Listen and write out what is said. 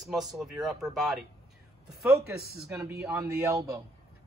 Muscle of your upper body. The focus is going to be on the elbow.